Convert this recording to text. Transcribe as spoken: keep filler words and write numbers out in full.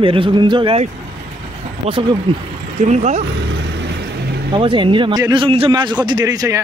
हेर्न सक्नुहुन्छ गाइस, पसलको त्यो पनि गयो। अब चाहिँ यहाँनिर हेर्न सक्नुहुन्छ मासु कति धेरै छ यहाँ।